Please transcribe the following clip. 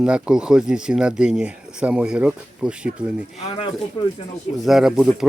На колхозниці на дині сам огірок пощіплений. Зараз буду.